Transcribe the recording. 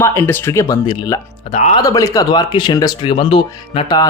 ಇಂಡಸ್ಟ್ರಿಗೆ ಬಂದಿರಲಿಲ್ಲ. ಅದಾದ ಬಳಿಕ ದ್ವಾರಕೀಶ್ ಇಂಡಸ್ಟ್ರಿಗೆ ಬಂದು ನಟ,